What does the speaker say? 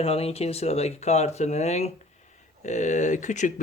Erhan'ın ikinci sıradaki kartının küçük bir